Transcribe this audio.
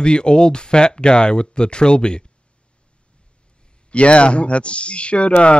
The old fat guy with the trilby. Yeah, that's... We should,